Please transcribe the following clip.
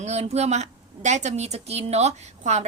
เงินเพื่อมาได้จะมีจะกินเนาะความ